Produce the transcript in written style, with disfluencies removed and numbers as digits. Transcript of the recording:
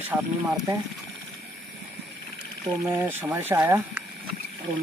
सांप नहीं मारते हैं। तो मैं समय से आया और।